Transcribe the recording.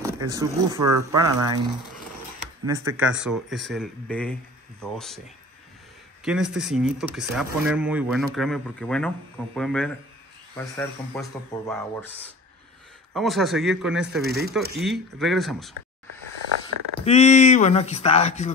El subwoofer Paradigm, en este caso es el B12. Aquí en este cinito que se va a poner muy bueno, créanme, porque bueno, como pueden ver, va a estar compuesto por Bowers. Vamos a seguir con este videito y regresamos. Y bueno, aquí está, aquí lo